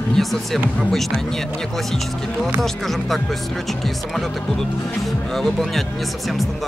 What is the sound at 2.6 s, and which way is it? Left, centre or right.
Speech, centre.